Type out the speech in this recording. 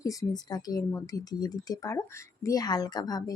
কিশমিশটাকে এর মধ্যে দিয়ে দিতে পারো। দিয়ে হালকাভাবে।